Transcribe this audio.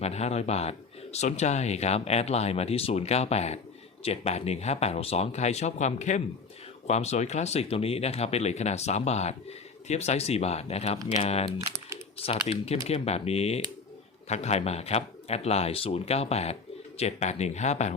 1,500 บาท สนใจครับ add ไลน์มาที่ 098 781 5862 ใครชอบความเข้ม ความสวยคลาสสิกตรงนี้นะครับ เป็นเหรียญขนาด 3 บาท เทียบไซส์ 4 บาทนะครับ งาน ซาตินเข้มๆแบบนี้ ทักทายมาครับ add ไลน์098 781 58